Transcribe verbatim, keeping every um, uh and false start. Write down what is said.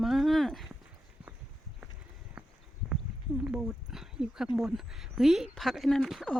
มาก โบสถ์อยู่ข้างบน เฮ้ยผักไอ้นั่นออก